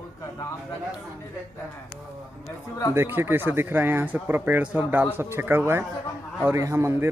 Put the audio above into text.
देखिए कैसे दिख रहा है यहाँ से पूरा पेड़ सब डाल सब छेका हुआ है। और यहाँ मंदिर।